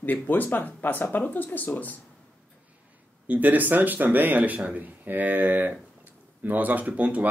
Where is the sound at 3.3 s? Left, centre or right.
Right.